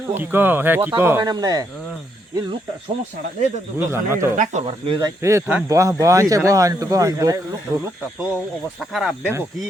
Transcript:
কি কো? হ্যাঁ, কি কো? এই লোকটা সমস্যাটা বুঝলাম না তো। ডাক্তার বার লয়ে যায়। এ তুমি বহ বহ আনছে, বহ আন তো, বহ আন। লোকটা তো অবস্থা খারাপ, দেখো কি।